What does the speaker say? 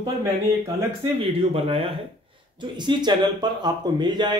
ऊपर मैंने एक अलग से वीडियो बनाया है जो इसी चैनल पर आपको मिल जाएगा।